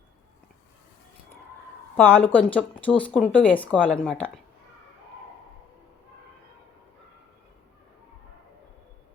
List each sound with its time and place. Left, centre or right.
2.0 s speech: centre